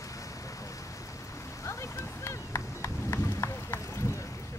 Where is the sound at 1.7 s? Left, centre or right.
Left.